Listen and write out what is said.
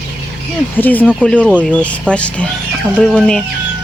Ну, різнокольорові ось, бачите, аби вони.